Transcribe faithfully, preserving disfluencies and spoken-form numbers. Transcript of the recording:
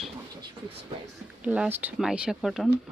Fix price. Last Maisha cotton.